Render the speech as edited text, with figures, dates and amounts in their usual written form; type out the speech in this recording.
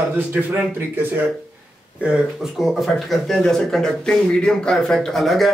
Charges different तरीके से उसको अफेक्ट करते हैं। जैसे कंडक्टिंग मीडियम का इफेक्ट अलग है।